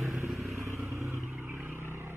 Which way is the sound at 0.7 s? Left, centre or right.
Right.